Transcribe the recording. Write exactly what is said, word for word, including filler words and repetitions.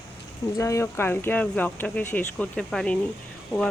যাই হোক, কালকে আর ব্লগটাকে শেষ করতে পারিনি। ও।